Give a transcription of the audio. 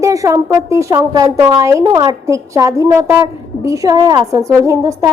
সম্পত্তি সংক্রান্ত আইন ও আর্থিক স্বাধীনতার বিষয়ে আসানসোল হিন্দুস্তান।